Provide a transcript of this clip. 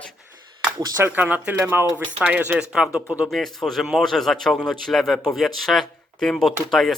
Uszczelka na tyle mało wystaje, że jest prawdopodobieństwo, że może zaciągnąć lewe powietrze tym, bo tutaj jest.